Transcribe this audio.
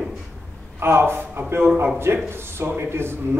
Of a pure object, so it is